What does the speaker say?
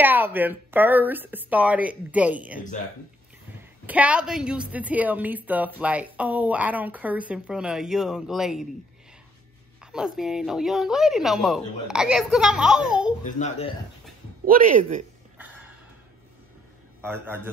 Calvin first started dating. Exactly. Calvin used to tell me stuff like, oh, I don't curse in front of a young lady. I must be ain't no young lady no more. I guess because I'm old. It's not that. What is it? I just.